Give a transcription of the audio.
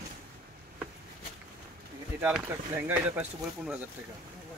এটা আরেকটা লেহেঙ্গা, এটা প্রাইসটা পড়বে 15,000 টাকা।